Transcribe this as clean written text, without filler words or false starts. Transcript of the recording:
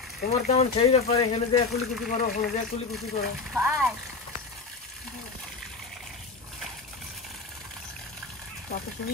তোমার তেমন সেই ব্যাপার, এখানে যে কুলিকুচি করো, ওখানে যে কুলিকুচি করো। কত।